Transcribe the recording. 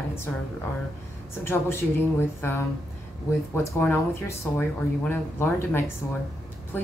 Or some troubleshooting with what's going on with your soy, or you want to learn to make soy, please.